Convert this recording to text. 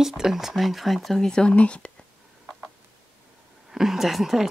Nicht und mein Freund sowieso nicht. Das sind halt.